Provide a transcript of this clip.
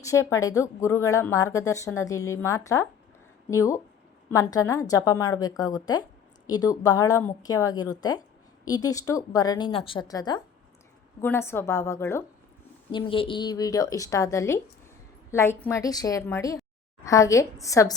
ದೀಕ್ಷೆ ಪಡೆದು ಗುರುಗಳ ಮಾರ್ಗದರ್ಶನದಲ್ಲಿ ಮಾತ್ರ ನೀವು ಮಂತ್ರನ ಜಪ ಮಾಡಬೇಕಾಗುತ್ತೆ. ಇದು ಬಹಳ ಮುಖ್ಯವಾಗಿರುತ್ತೆ. ಇದಿಷ್ಟು ಭರಣಿ ನಕ್ಷತ್ರದ ಗುಣ ಸ್ವಭಾವಗಳು. ನಿಮಗೆ ಈ ವಿಡಿಯೋ ಇಷ್ಟ ಆದಲ್ಲಿ ಲೈಕ್ ಮಾಡಿ, ಶೇರ್ ಮಾಡಿ, ಹಾಗೆ.